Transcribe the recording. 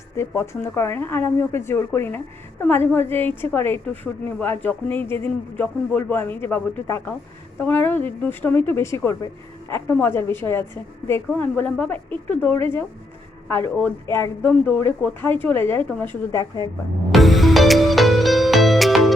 পছন্দ করে না, আর আমি ওকে জোর করি না। তো মাঝে মাঝে ইচ্ছে করে একটু শ্যুট নেবো, আর যখনই যেদিন যখন বলবো আমি যে বাবু একটু তাকাও, তখন আরও দুষ্টুমি একটু বেশি করবে। একটা মজার বিষয় আছে, দেখো আমি বললাম বাবা একটু দৌড়ে যাও, আর ও একদম দৌড়ে কোথায় চলে যায় তোমরা শুধু দেখো একবার।